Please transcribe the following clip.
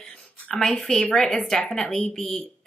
My favorite is definitely the